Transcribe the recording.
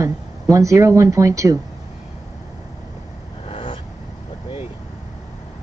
101.2. Fuck me.